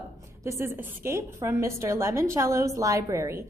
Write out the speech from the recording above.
This is Escape from Mr. Lemoncello's Library.